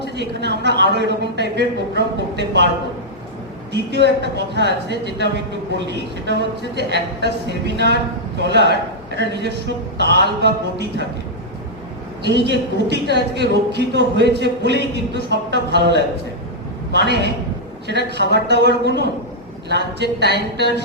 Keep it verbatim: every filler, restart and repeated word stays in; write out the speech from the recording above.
যে এখানে আমরা আরো এরকম টাইপের প্রোগ্রাম করতে পারবো। দ্বিতীয় একটা কথা আছে যেটা আমি একটু বলি, সেটা হচ্ছে যে একটা সেমিনার চলার একটা নিজস্ব তাল বা গতি থাকে। এই যে গতিটা আজকে রক্ষিত হয়েছে বলেই কিন্তু সবটা ভালো লাগছে। মানে সেটা খাবার দাবার বলুন, লাঞ্চের টাইমটার।